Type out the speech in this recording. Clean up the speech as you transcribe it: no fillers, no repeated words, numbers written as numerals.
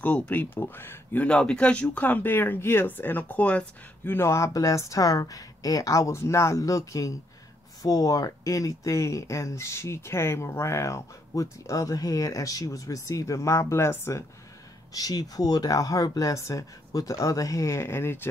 School people, you know, because you come bearing gifts. And of course, you know, I blessed her and I was not looking for anything. And she came around with the other hand as she was receiving my blessing. She pulled out her blessing with the other hand, and it